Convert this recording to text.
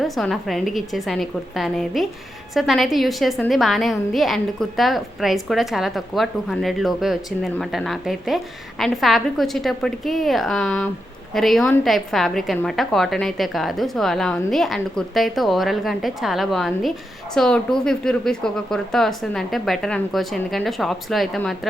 So నా ఫ్రెండ్కి ఇచ్చేసాను ఈ కుర్తా అనేది. సో తనైతే యూస్ చేస్తుంది, బాగానే ఉంది. అండ్ కుర్తా ప్రైస్ కూడా చాలా తక్కువ, 200 లోపే వచ్చింది అనమాట నాకైతే. అండ్ ఫ్యాబ్రిక్ వచ్చేటప్పటికి rayon type fabric అనమాట, కాటన్ అయితే కాదు. సో అలా ఉంది. అండ్ కుర్తా అయితే ఓవరాల్గా అంటే చాలా బాగుంది. సో 250 రూపీస్కి ఒక కుర్తా వస్తుందంటే బెటర్ అనుకోవచ్చు, ఎందుకంటే షాప్స్లో అయితే మాత్రం.